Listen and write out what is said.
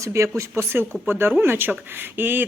Собі якусь посилку, подаруночок. І